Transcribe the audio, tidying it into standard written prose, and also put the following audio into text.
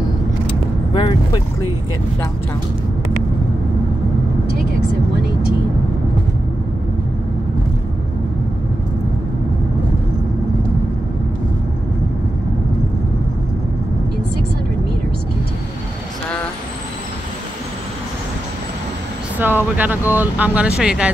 Very quickly you get downtown. Take exit 118. In 600 meters, continue. So we're gonna go, I'm gonna show you guys.